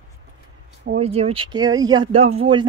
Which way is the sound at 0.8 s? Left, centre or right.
Centre.